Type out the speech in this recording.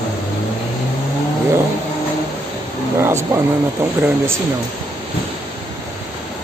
Viu? Não é umas bananas tão grandes assim não.